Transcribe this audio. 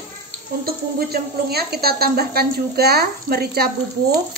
Untuk bumbu cemplungnya kita tambahkan juga merica bubuk.